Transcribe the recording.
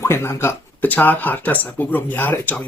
ခွင့်လမ်းကတခြားဟာထက်စာပိုပြီးတော့များတဲ့အကြောင်း။